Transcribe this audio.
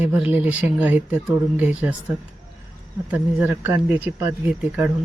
भरलेले शेंगा आहेत त्या तोडून घ्यायच्या असतात. आता मी जरा कांद्याची पात घेते काढून.